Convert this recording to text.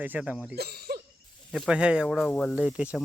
शेतामध्ये. हे पह्या एवढं वल्लय त्याच्या.